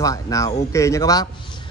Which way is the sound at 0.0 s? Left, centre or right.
Centre.